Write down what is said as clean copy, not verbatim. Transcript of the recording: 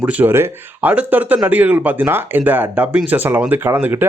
முடிச்சுவார். அடுத்தடுத்த நடிகர்கள் பார்த்தீங்கன்னா இந்த டப்பிங் செஷனில் வந்து கலந்துக்கிட்டு.